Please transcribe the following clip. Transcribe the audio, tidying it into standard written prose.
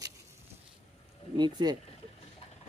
Mix.